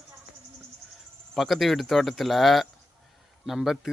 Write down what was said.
பக்கத்து வீட்டு தோட்டத்தில் நம்ம.